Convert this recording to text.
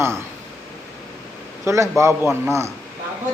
சொல்லு, பாபு அண்ணா.